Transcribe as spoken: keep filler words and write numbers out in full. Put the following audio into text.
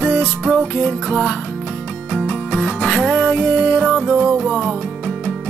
This broken clock hanging on the wall.